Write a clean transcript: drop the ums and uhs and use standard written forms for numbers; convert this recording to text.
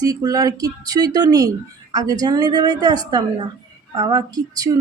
Cooler কিচ্ছুই তো নেই। আগে জানলে এদের বাড়িতে আসতাম না। বাবা, কিচ্ছু।